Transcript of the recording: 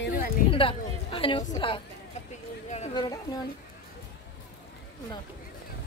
ഉണ്ടാ അനു ഉണ്ടാ ഇവരുടെ അനു ഉണ്ടോ?